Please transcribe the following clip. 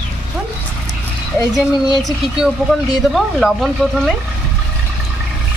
এই যে আমি নিয়েছি কী কী উপকরণ দিয়ে দেবো। লবণ প্রথমে।